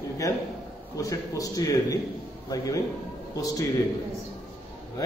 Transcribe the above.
You can push it posteriorly by giving posterior. Right?